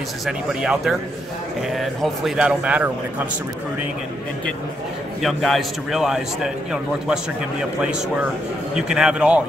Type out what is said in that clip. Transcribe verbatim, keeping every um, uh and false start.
As anybody out there, and hopefully that'll matter when it comes to recruiting and, and getting young guys to realize that, you know, Northwestern can be a place where you can have it all.